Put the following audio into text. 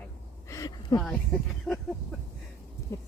Hi.